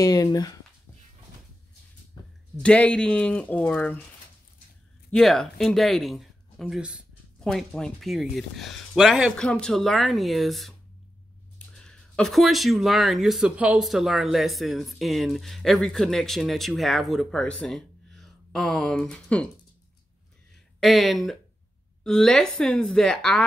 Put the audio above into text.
In dating or, yeah, in dating. I'm just point blank, period. What I have come to learn is, of course you learn, you're supposed to learn lessons in every connection that you have with a person. And lessons that